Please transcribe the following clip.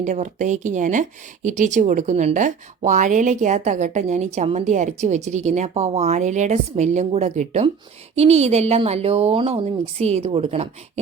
പുറത്തേക്ക് ഞാൻ ഇറ്റിച്ച് കൊടുക്കുന്നുണ്ട്. വാഴയിലേക്കകത്തകട്ടെ ഞാൻ ഈ ചമ്മന്തി അരച്ച് വെച്ചിരിക്കുന്നത്. അപ്പോൾ ആ വാഴയിലയുടെ സ്മെല്ലും കൂടെ കിട്ടും. ഇനി ഇതെല്ലാം നല്ലോണം ഒന്ന് മിക്സ് ചെയ്ത് കൊടുക്കണം.